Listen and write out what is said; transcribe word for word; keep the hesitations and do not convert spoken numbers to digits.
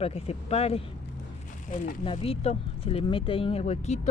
Para que se pare el nabito, se le mete ahí en el huequito.